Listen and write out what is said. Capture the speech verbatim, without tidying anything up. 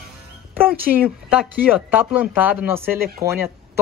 Prontinho, tá aqui, ó, tá plantada nossa helicônia.